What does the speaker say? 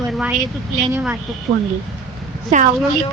वाये तुटल्याने वाहतूक कोंडी. सावरोली.